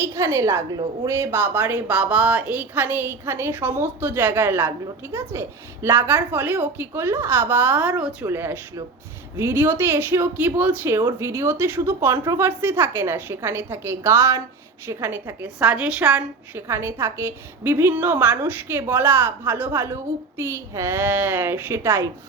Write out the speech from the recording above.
এইখানে লাগলো, ওরে বাবা রে বাবা, এইখানে এইখানে সমস্ত জায়গায় লাগলো, ঠিক আছে? লাগার ফলে ও কি করলো, আবার ও চলে আসলো ভিডিওতে। এসে ও কি বলছে, ওর ভিডিওতে শুধু কন্ট্রোভার্সি থাকে না, সেখানে থাকে গান, সেখানে থাকে সাজেশান, সেখানে থাকে বিভিন্ন মানুষকে বলা ভালো ভালো উক্তি। হ্যাঁ সেটাই।